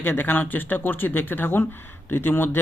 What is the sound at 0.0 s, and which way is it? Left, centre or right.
A man's voice, left.